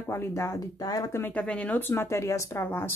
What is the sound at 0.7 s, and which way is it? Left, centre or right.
Speech, left.